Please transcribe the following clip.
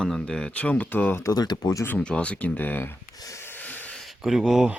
왔는데 처음부터 뜯을 때 보여줬으면 좋았을 낀데. 그리고.